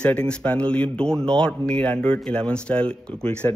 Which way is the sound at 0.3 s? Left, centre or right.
Centre.